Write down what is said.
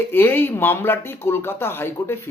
এই মামলাটি কলকাতা হাইকোর্টে।